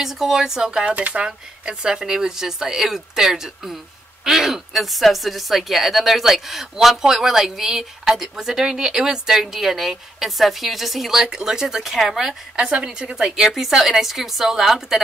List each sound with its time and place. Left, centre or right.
0.0 s speech: centre
12.5 s speech: centre
13.2 s a woman's voice: centre